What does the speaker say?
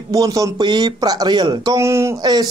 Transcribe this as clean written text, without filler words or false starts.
402ប្រាក់រៀលកុង AC។